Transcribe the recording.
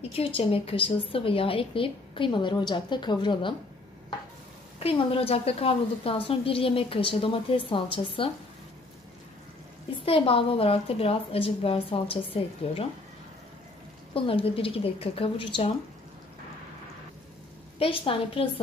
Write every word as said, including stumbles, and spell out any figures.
iki üç yemek kaşığı sıvı yağ ekleyip kıymaları ocakta kavuralım. Kıymalar ocakta kavrulduktan sonra bir yemek kaşığı domates salçası, İsteğe bağlı olarak da biraz acı biber salçası ekliyorum. Bunları da bir iki dakika kavuracağım. beş tane pırasa.